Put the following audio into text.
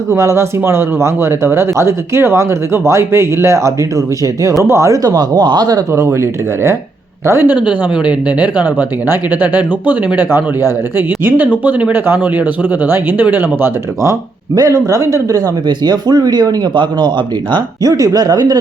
மேலதான் சீமான் அவர்கள் வாங்குவாரே தவிர அதுக்கு கீழே வாங்குறதுக்கு வாய்ப்பே இல்லை அப்படின்ற ஒரு விஷயத்தையும் ரொம்ப அழுத்தமாகவும் ஆதாரத்தோடவும் வெளியிட்டிருக்காரு. ரவீந்திரன் துரைசாமியோட இந்த நேர்காணல் பார்த்தீங்கன்னா கிட்டத்தட்ட 30 நிமிட காணொலியாக இருக்கு. இந்த 30 நிமிட காணொலியோட சுருக்கத்தை தான் இந்த வீடியோ நம்ம பார்த்துட்டு இருக்கோம். மேலும் ரவீந்திரன் துரைசாமி பேசிய ஃபுல் வீடியோவை நீங்க பார்க்கணும் அப்படின்னா யூடியூப்ல ரவீந்திரன்